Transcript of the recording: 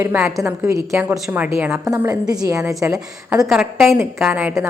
ഒരു മാറ്റ് നമുക്ക് വിരിക്കാൻ കുറച്ച് മടിയാണ്. അപ്പോൾ നമ്മൾ എന്ത് ചെയ്യാന്ന് വെച്ചാൽ അത് കറക്റ്റായി നിൽക്കാനായിട്ട്.